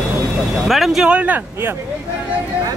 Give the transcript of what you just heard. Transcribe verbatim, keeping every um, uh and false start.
Madam ji hold ना, या।